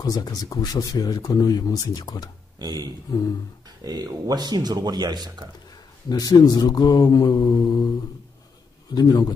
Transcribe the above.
Nakoze akazi k'ubushoferi, ariko n'uyu munsi ngikora. Washinze urugo ryari, Shyaka? Nashinze urugo muri mirongo.